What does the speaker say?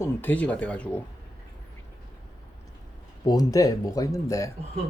돼지가 돼가지고. 뭔데? 뭐가 있는데?